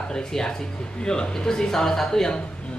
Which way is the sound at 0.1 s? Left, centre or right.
Centre.